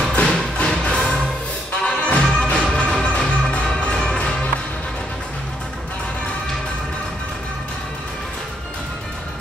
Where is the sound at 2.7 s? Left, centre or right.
Centre.